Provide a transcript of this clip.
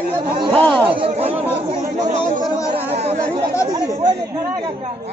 हाँ।